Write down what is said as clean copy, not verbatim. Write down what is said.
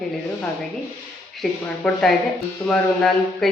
ಹೇಳಿದರು. ಹಾಗಾಗಿ ಸ್ಟಿಚ್ ಮಾಡಿಕೊಡ್ತಾ ಇದ್ದೆ. ಸುಮಾರು 4-5.